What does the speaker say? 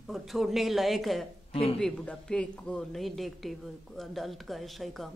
और छोड़ने लायक है, फिर भी बुढ़ापे को नहीं देखते हुए अदालत का ऐसा ही काम।